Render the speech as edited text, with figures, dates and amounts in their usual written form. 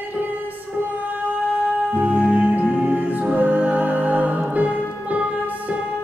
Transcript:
It is well. It is well with my soul.